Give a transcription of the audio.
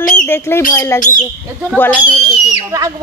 দেখলেই ভয় লাগে যে গলা ধরবে কিনা।